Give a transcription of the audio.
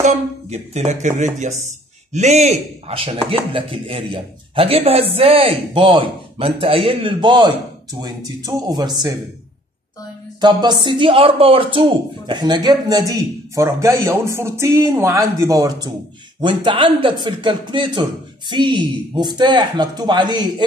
جبت لك ال radius. ليه؟ عشان أجيب لك ال area. هجيبها إزاي؟ Pi، ما انت قايل لي ال pi 22 over 7. طب بس دي r power 2، إحنا جبنا دي، فاروح جاي أقول 14 وعندي power 2، وانت عندك في ال calculator في مفتاح مكتوب عليه.